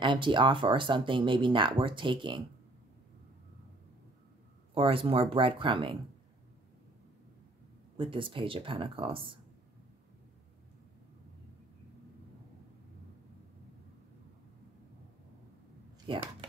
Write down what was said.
Empty offer or something maybe not worth taking, or is more breadcrumbing with this Page of Pentacles. Yeah.